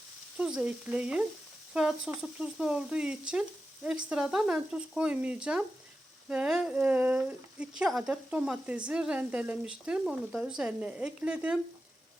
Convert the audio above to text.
tuz ekleyin. Soya sosu tuzlu olduğu için ekstradan ben tuz koymayacağım. Ve 2 adet domatesi rendelemiştim. Onu da üzerine ekledim.